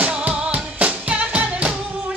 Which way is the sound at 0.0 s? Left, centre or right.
Right.